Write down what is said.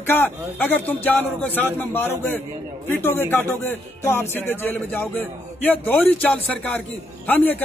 अगर तुम जानवरों के साथ में मारोगे, पीटोगे, काटोगे तो आप सीधे जेल में जाओगे। ये दोहरी चाल सरकार की। हम ये।